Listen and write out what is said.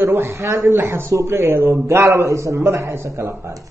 Waxaan in la xasuuqay aheed oo gaalaba aysan madaxa aysan kala qaadin.